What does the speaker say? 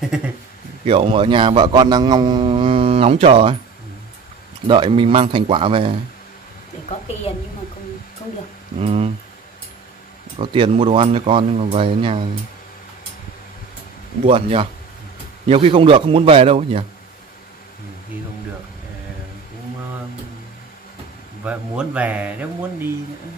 Kiểu ở nhà vợ con đang ngóng chờ ấy. Đợi mình mang thành quả về. Để có tiền nhưng mà không được. Ừ. Có tiền mua đồ ăn cho con nhưng mà về đến nhà buồn nhỉ. Nhiều khi không được không muốn về đâu nhỉ. Khi không được cũng muốn về nếu muốn đi nữa.